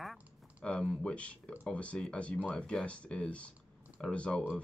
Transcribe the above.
Which obviously, as you might have guessed, is a result of